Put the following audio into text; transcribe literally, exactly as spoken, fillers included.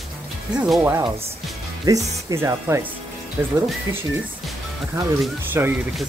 This is all ours. This is our place. There's little fishies. I can't really show you because